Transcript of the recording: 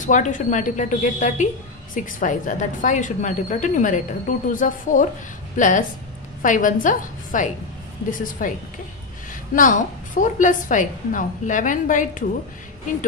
What you should multiply to get 30? 6 5s. That 5 you should multiply to numerator. 2 2s are 4 plus 5 1s are 5. This is 5. Okay. Now 4 plus 5. Now 11 by 2 into